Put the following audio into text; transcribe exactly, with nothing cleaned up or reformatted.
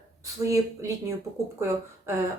Своєю літньою покупкою.